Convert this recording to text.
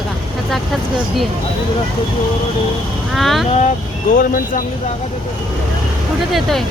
खचाखच गर्दी आहे. हा. गव्हर्नमेंट चांगली जागा देतो. कुठे देतोय?